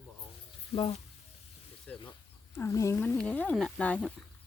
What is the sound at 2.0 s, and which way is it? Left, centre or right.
Speech, centre.